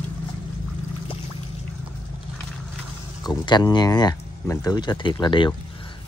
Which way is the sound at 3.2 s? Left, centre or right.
Centre.